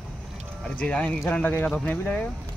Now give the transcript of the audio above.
अरे जे जाने इनकी करंट लगेगा तो अपने भी लगेगा।